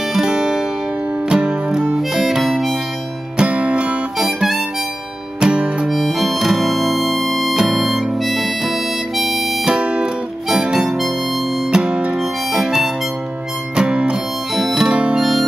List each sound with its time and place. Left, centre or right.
0.1 s music: centre
2.0 s music: centre
3.3 s music: right
4.4 s harmonica: centre
5.4 s music: centre
5.9 s harmonica: centre
9.7 s music: centre
10.5 s harmonica: centre
13.7 s music: centre
15.1 s music: centre